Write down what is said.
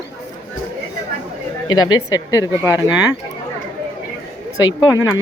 இது அப்படியே செட்டு இருக்குது பாருங்கள். ஸோ இப்போ வந்து நம்ம